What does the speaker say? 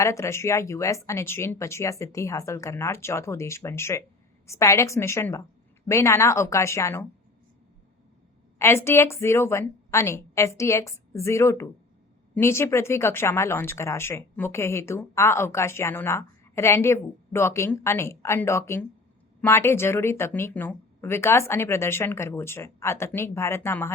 Bharat Russia, US અને ચીન પછી આ સિદ્ધિ હાંસલ કરનાર ચોથો દેશ બનશે. સ્પેડેક્સ મિશનમાં બે નાના અવકાશયાનો એસડીએક્સ-01 અને એસડીએક્સ-02 નીચી પૃથ્વી કક્ષામાં લોન્ચ કરાશે. મુખ્ય હેતુ આ અવકાશયાનોના રેન્ડેવુ, ડોકિંગ અને અનડોકિંગ માટે જરૂરી તકનીકનો વિકાસ અને પ્રદર્શન કરવો છે. આ તકનીક ભારતના મહા